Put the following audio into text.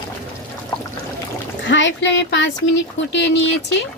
High ফ্লেমে 5 minute ফুটিয়ে নিয়েছি।